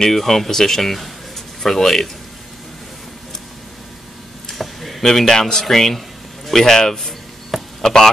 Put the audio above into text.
New home position for the lathe. Moving down the screen, we have a box.